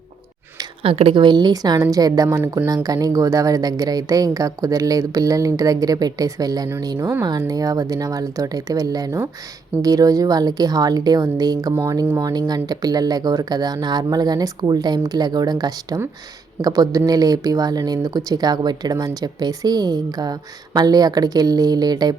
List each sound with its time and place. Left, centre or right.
1.1 s a woman's voice: right